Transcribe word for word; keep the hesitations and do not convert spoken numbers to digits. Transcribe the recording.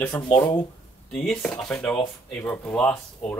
Different model D S. I think they're off either a Plus or